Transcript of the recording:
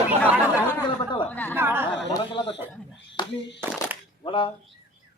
మూతికి ఇలా పెట్టాలి, వడకి ఇలా పెట్టాలి. ఇడ్లీ, వడ.